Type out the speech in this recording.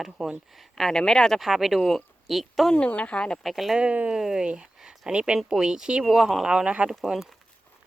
ทุกคนเดี๋ยวแม่ดาวจะพาไปดูอีกต้นหนึ่งนะคะ เดี๋ยวไปกันเลย อันนี้เป็นปุ๋ยขี้วัวของเรานะคะ ทุกคน